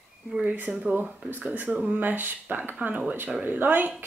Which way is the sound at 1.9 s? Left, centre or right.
Right.